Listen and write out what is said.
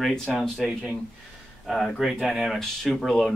Great soundstaging, great dynamics, super low